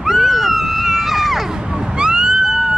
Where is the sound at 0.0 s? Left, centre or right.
Centre.